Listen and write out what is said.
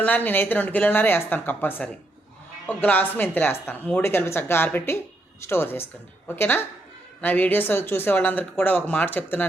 నేనైతే 2 కిలోలన్నర వేస్తాను కంపల్సరీ. ఒక గ్లాసు మెంతులు వేస్తాను. 3 కలిపి చక్కగా ఆరబెట్టి స్టోర్ చేసుకోండి. ఓకేనా? నా వీడియోస్ చూసే వాళ్ళందరికీ కూడా ఒక మాట చెప్తున్నాను.